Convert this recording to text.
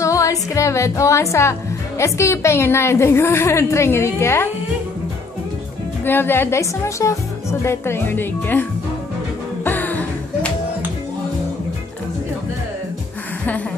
Så har skrevet, og han sa jeg skal gi penger, nei, det går, trenger ikke. Grunn av det er deg som er sjef, så det trenger du ikke.